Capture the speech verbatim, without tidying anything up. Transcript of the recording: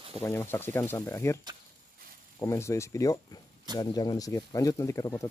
Pokoknya saksikan sampai akhir, komen sesuai isi video dan jangan di skip. Lanjut nanti ke rumah.